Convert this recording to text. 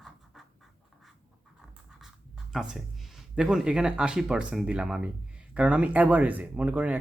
আছে। দেখুন, এখানে 80% দিলাম আমি, কারণ আমি অ্যাভারেজে মনে করেন।